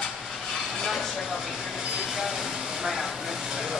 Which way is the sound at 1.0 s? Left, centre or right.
Centre.